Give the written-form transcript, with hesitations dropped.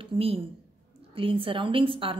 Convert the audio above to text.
Mean? Clean surroundings are